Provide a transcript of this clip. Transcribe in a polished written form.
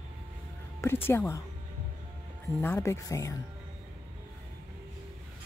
But it's yellow. I'm not a big fan.